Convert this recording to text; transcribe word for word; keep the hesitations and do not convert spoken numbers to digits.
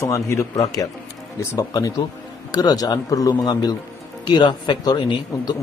Hidup rakyat. Disebabkan itu, kerajaan perlu mengambil kira faktor ini untuk.